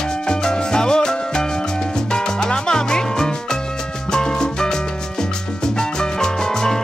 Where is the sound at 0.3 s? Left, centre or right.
Centre.